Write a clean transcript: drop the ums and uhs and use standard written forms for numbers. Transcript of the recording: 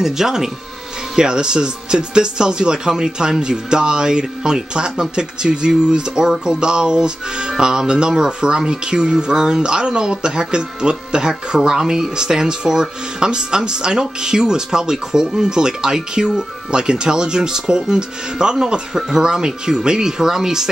To Johnny. Yeah, this tells you like how many times you've died, how many platinum tickets you've used, Oracle dolls, the number of Harami Q you've earned. I don't know what the heck Harami stands for. I know Q is probably quotient, like IQ, like intelligence quotient, but I don't know what Harami Q. Maybe Harami